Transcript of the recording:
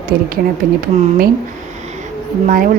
എത്തിയിരിക്കുകയാണ്. പിന്നെ ഇപ്പം ഉമ്മയും ഉമ്മാനെ.